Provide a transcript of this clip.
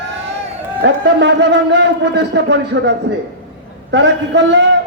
একটা মাথাভাঙ্গা উপদেষ্টা পরিষদ আছে, তারা কি করলো?